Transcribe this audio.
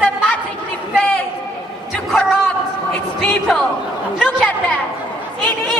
Systematically failed to corrupt its people. Look at that. In